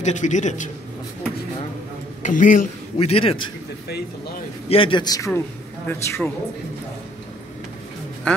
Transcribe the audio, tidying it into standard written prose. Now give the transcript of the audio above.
That we did it. Of course, man. Camille, we did it. Keep the faith alive. Yeah, that's true. That's true.